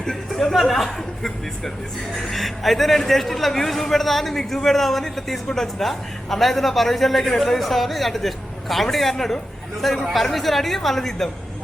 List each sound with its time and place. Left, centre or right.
0.3 s a man's voice: centre